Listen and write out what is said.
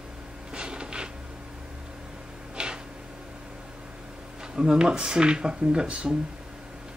And then let's see if I can get some.